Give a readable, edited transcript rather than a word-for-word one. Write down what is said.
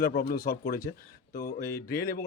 Problem solve করেছে। তো এই ড্রেন এবং